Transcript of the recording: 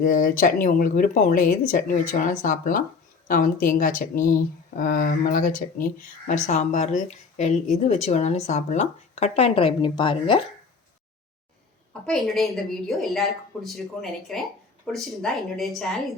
சட்னி உங்களுக்கு விருப்பம் உள்ள எது சட்னி வச்சு வேணாலும் சாப்பிட்லாம். நான் வந்து தேங்காய் சட்னி, மிளகாய் சட்னி, மாதிரி சாம்பார் எது வச்சு வேணாலும் சாப்பிட்லாம். கட்டாயம் ட்ரை பண்ணி பாருங்கள். அப்போ என்னுடைய இந்த வீடியோ எல்லாருக்கும் பிடிச்சிருக்கும்னு நினைக்கிறேன். பிடிச்சிருந்தா என்னுடைய சேனல்.